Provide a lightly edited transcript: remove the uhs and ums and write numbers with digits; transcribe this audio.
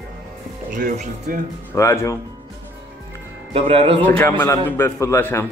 Żyją wszyscy? Radziu. Dobra, rozłączamy Czekamy na Bimbel z Podlasia.